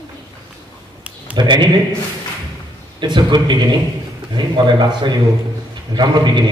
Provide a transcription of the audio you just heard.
But anyway, it's a good beginning है। मलाई लाग्छ यो राम्रो बिगिनिङ।